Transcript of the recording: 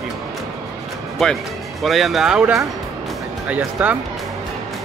Bueno, por ahí anda Aura. Allá está.